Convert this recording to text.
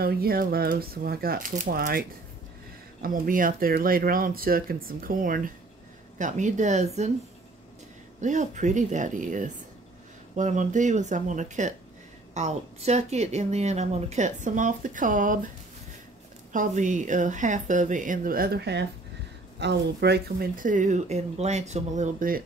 No yellow, so I got the white. I'm going to be out there later on shucking some corn. Got me a dozen. Look how pretty that is. What I'm going to do is I'm going to cut, I'll shuck it, and then I'm going to cut some off the cob. Probably half of it, and the other half I will break them in two and blanch them a little bit.